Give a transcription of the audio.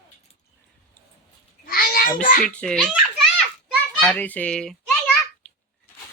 આ બિસ્કિટ છે, ખારી છે.